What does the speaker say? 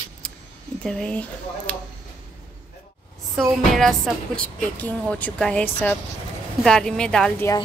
इधर है। सो मेरा सब कुछ पैकिंग हो चुका है, सब गाड़ी में डाल दिया।